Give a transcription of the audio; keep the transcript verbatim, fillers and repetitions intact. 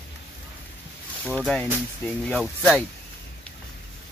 Poor Guyanese thing, we outside.